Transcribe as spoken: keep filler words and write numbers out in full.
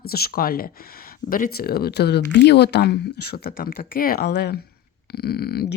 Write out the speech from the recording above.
Зашкалює. Беріть, е, то біо там, що то там таке, але. м,